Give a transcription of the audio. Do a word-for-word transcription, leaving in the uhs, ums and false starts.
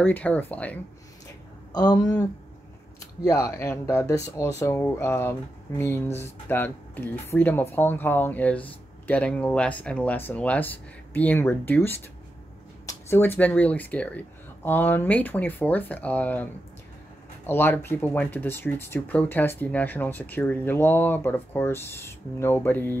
Terrifying. Um, yeah, and uh, this also um, means that the freedom of Hong Kong is getting less and less and less, being reduced. So it's been really scary. On May twenty-fourth, um, a lot of people went to the streets to protest the national security law, but of course, nobody